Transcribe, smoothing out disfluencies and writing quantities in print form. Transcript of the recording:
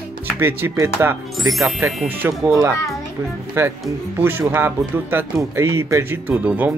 Tipetipetá, de café com chocolate. Café com puxa o rabo do tatu. Ih, perdi tudo. Vamos.